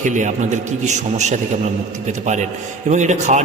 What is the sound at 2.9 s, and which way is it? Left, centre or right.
Speech, right.